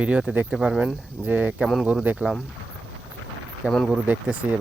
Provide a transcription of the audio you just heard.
ভিডিওতে দেখতে পারবেন যে কেমন গরু দেখলাম, কেমন গরু দেখতেছি।